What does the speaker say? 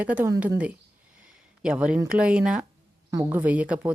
ఉంటుంది. ఎవరింట్లో అయినా ముగ్గు వేయకపోతే.